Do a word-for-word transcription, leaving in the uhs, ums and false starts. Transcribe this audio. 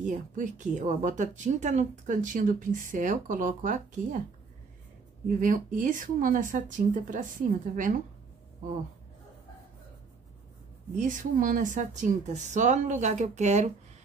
Por quê? Ó, boto a tinta no cantinho do pincel, coloco aqui, ó. E venho esfumando essa tinta pra cima, tá vendo? Ó. Esfumando essa tinta, só no lugar que eu quero.